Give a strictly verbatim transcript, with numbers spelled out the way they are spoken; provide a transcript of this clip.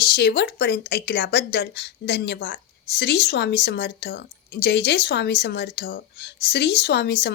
शेवटपर्यंत ऐकल्याबद्दल धन्यवाद. श्री स्वामी समर्थ. जय जय स्वामी समर्थ. श्री स्वामी समर्थ.